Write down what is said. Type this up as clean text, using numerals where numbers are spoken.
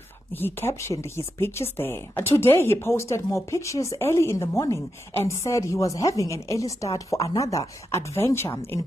He captioned his pictures there. Today, he posted more pictures early in the morning and said he was having an early start for another adventure in.